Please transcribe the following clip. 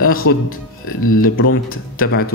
اخذ ال prompt تبعته.